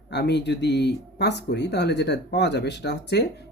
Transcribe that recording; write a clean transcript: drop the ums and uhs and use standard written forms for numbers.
আমি যদি পাস করি, তাহলে যেটা পাওয়া যাবে সেটা হচ্ছে